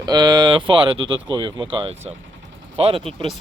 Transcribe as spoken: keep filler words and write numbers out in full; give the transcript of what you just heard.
Е, фари додаткові вмикаються. Фари тут присутні.